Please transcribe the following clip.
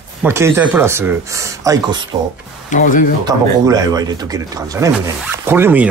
まあ、携帯プラスアイコスとタバコぐらいは入れとけるって感じだね、胸に。これでもいい。